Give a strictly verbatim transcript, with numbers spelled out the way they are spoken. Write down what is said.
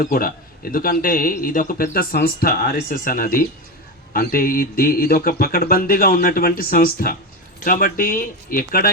కూడా. ఎందుకంటే ఇది ఒక పెద్ద సంస్థ ఆర్ఎస్ఎస్ అన్నది. అంటే ఇది ఇది ఒక పకడ్బందీగా ఉన్నటువంటి సంస్థ కాబట్టి ఎక్కడ.